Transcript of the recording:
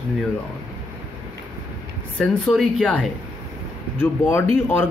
Neuron. Sensory क्या है? जो बॉडी।